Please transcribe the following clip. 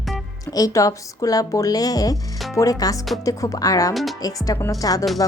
এই টপসগুলো পরে কাজ করতে খুব আরাম, এক্সট্রা কোনো চাদর বা